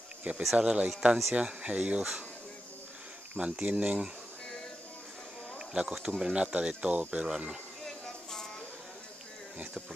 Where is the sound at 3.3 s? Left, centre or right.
Right.